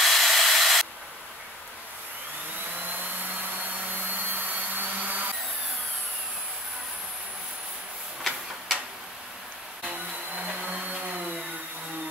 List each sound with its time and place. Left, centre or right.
0.0 s a sound: centre
3.9 s vacuum cleaner: right
8.2 s tick-tock: centre
9.8 s music: right